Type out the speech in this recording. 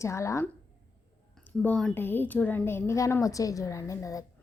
చాలా బాగుంటాయి. చూడండి ఎన్నిగానం వచ్చాయి చూడండి. నా దగ్గర.